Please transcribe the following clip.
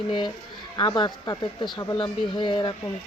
কিনে আবার তাতে স্বাবলম্বী হয়ে এরকম।